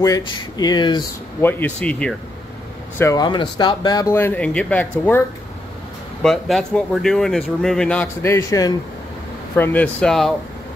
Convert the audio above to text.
Which is what you see here. So I'm going to stop babbling and get back to work, but that's what we're doing, is removing oxidation from this.